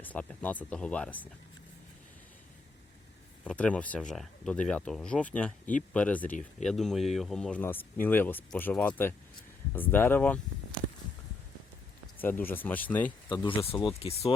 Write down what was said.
Числа 15 вересня. Протримався вже до 9 жовтня і перезрів. Я думаю, його можна сміливо споживати з дерева. Це дуже смачний та дуже солодкий сорт.